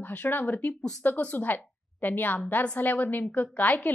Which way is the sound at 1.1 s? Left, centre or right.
Left.